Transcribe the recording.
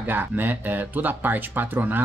né, toda a parte patronal.